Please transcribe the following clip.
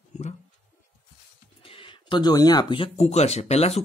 બરાબર? તો જો અહીંયા આપ્યું છે, કુકર છે. પહેલાં શું?